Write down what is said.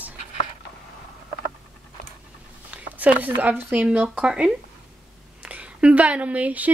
So this is obviously a milk carton. Vinylmation.